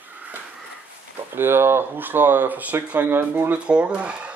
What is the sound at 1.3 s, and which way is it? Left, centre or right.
Speech, right.